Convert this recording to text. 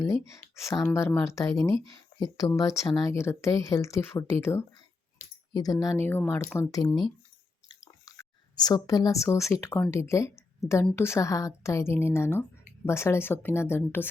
ಸಾಂಬಾರು ಮಾಡ್ತಾಯಿದ್ದೀನಿ. ಇದು ತುಂಬ ಚೆನ್ನಾಗಿರುತ್ತೆ, ಹೆಲ್ತಿ ಫುಡ್ ಇದು. ಇದನ್ನು ನೀವು ಮಾಡ್ಕೊಂಡು ತಿನ್ನಿ. ಸೊಪ್ಪೆಲ್ಲ ಸೋಸಿಟ್ಕೊಂಡಿದ್ದೆ, ದಂಟು ಸಹ ಹಾಕ್ತಾಯಿದ್ದೀನಿ ನಾನು, ಬಸಳೆ ಸೊಪ್ಪಿನ ದಂಟು.